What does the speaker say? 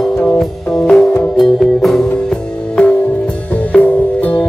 (no speech)